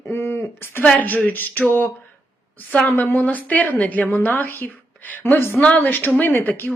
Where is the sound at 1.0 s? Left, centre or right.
Left.